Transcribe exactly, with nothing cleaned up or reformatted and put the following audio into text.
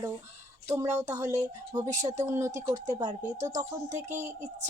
তোমরাও তাহলে ভবিষ্যতে উন্নতি করতে পারবে। তো তখন থেকেই ইচ্ছা।